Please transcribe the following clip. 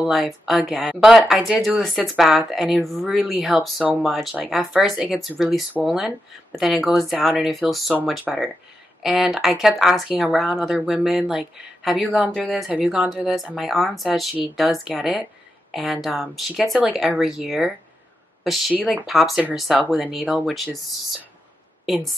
Life again. But I did do the sitz bath and it really helped so much. Like at first it gets really swollen, but then it goes down and it feels so much better. And I kept asking around other women, like, have you gone through this? Have you gone through this? And my aunt said she does get it. And she gets it like every year, but she like pops it herself with a needle, which is insane.